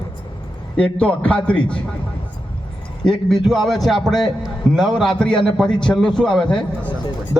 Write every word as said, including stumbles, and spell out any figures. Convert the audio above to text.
એક તો અખાત્રીજ, એક બીજું આવે છે આપણે નવરાત્રિ, અને પછી છેલ્લું શું આવે છે?